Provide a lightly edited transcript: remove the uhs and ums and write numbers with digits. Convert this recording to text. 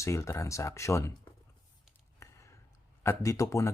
Sale transaction. At dito po.